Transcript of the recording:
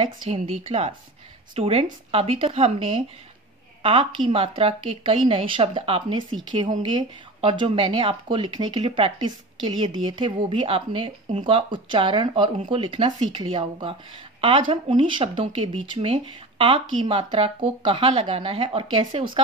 Next Hindi class. Students, अभी तक हमने आ की मात्रा के कई नए शब्द आपने सीखे होंगे और जो मैंने आपको लिखने के लिए प्रैक्टिस के लिए दिए थे वो भी आपने उनका उच्चारण और उनको लिखना सीख लिया होगा। आज हम उन्हीं शब्दों के बीच में आ की मात्रा को कहाँ लगाना है और कैसे उसका